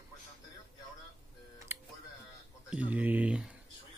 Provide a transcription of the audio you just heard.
Y.